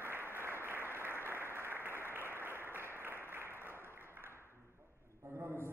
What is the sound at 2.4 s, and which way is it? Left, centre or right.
Applause, right.